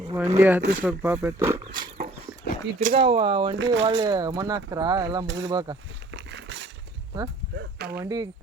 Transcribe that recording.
ವಂಡಿ ಹತ್ತಿಸ್ಬೇಕು ಪಾಪ ಎತ್ತು. ಈ ತಿರ್ಗಾ ವಂಡಿ ಒಳ್ಳೆ ಮಣ್ಣು ಹಾಕ್ತಾರ, ಎಲ್ಲ ಮುಗಿದ ಬಾಕ. ಹಾಂ, ಆ ವಂಡಿ.